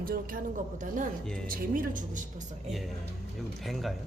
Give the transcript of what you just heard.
저렇게 하는 것보다는 예. 좀 재미를 주고 싶었어요. 예. 이건 배인가요?